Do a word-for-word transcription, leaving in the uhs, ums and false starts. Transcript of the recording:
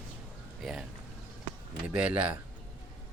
Ayan. Manibela.